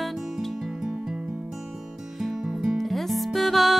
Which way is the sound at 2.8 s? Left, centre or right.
Centre.